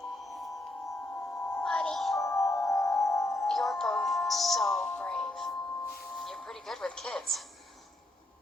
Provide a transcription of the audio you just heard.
Buddy. You're both so brave. You're pretty good with kids.